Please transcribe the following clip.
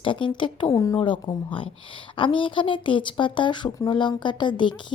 কিন্তু একটু অন্যরকম হয়। আমি এখানে তেজপাতা, শুকনো লঙ্কাটা দেখিয়ে।